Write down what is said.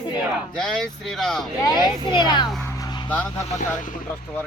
జై శ్రీరామ్. జై శ్రీరామ్. దాన ధర్మ చారిటబుల్ ట్రస్ట్ వారి.